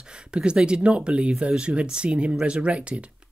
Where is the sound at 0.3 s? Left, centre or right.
Centre.